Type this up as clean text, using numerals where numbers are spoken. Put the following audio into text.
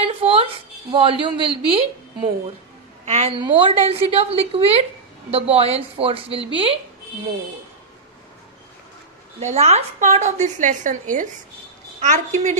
Force, volume will be more, and more density of liquid, the buoyant force will be more. The last part of this lesson is Archimedes.